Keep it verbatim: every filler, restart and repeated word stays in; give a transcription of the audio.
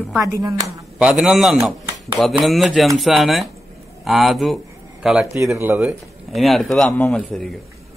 പതിനൊന്നെണ്ണം. പതിനൊന്നെണ്ണം. പതിനൊന്ന് ജെംസ് ആണ് ആദു കളക്ട് ചെയ്തിട്ടുള്ളത്. ഇനി അടുത്തത് അമ്മ മത്സരിക്കും.